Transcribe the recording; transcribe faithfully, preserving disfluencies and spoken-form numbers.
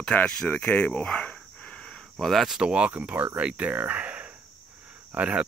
Attached to the cable. Well, that's the walking part right there. I'd have